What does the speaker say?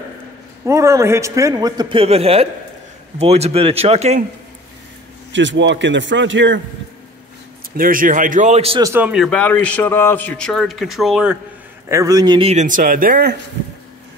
Road Armor hitch pin with the pivot head. Avoids a bit of chucking. Just walk in the front here. There's your hydraulic system, your battery shutoffs, your charge controller, everything you need inside there.